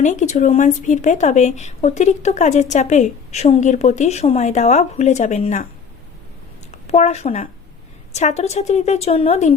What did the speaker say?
কিছু রোমান্স ফিরবে, তবে অতিরিক্ত কাজের চাপে সঙ্গীর প্রতি সময় দেওয়া ভুলে যাবেন না। পড়াশোনা। ছাত্রছাত্রীদের জন্য দিনটি।